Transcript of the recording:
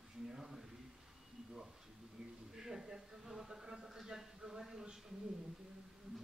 Жениана и 2, или выше. Нет, я сказала, как раз это я говорила, что нет.